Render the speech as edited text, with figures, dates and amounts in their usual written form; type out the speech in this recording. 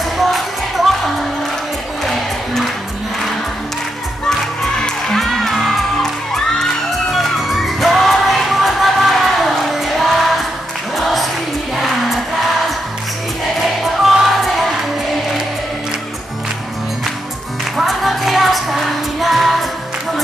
Todo lo que puedo imaginar. No me importa para dónde vas, no sin mirar atrás, si te tengo por delante. Cuando quieras caminar, no me